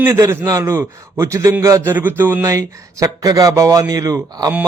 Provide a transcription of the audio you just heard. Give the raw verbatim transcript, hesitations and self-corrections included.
దర్శనాలు ఉచితంగా జరుగుతూ ఉన్నాయి. చక్కగా భవానీలు అమ్మ.